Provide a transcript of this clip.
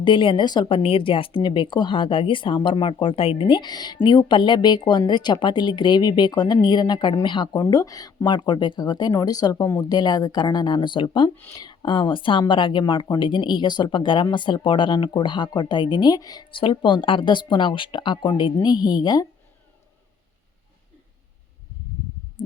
ಮುದ್ದೇಲಿ ಅಂದರೆ ಸ್ವಲ್ಪ ನೀರು ಜಾಸ್ತಿನೇ ಬೇಕು, ಹಾಗಾಗಿ ಸಾಂಬಾರು ಮಾಡ್ಕೊಳ್ತಾ ಇದ್ದೀನಿ. ನೀವು ಪಲ್ಯ ಬೇಕು ಅಂದರೆ, ಚಪಾತಿಲಿ ಗ್ರೇವಿ ಬೇಕು ಅಂದರೆ ನೀರನ್ನು ಕಡಿಮೆ ಹಾಕ್ಕೊಂಡು ಮಾಡ್ಕೊಳ್ಬೇಕಾಗುತ್ತೆ. ನೋಡಿ, ಸ್ವಲ್ಪ ಮುದ್ದೆಲಿ ಆದ ಕಾರಣ ನಾನು ಸ್ವಲ್ಪ ಸಾಂಬಾರಾಗಿ ಮಾಡ್ಕೊಂಡಿದ್ದೀನಿ. ಈಗ ಸ್ವಲ್ಪ ಗರಂ ಮಸಾಲೆ ಪೌಡರನ್ನು ಕೂಡ ಹಾಕ್ಕೊಳ್ತಾ ಇದ್ದೀನಿ. ಸ್ವಲ್ಪ ಒಂದು ಅರ್ಧ ಸ್ಪೂನ್ ಆಗುವಷ್ಟು ಹಾಕ್ಕೊಂಡಿದ್ದೀನಿ. ಈಗ.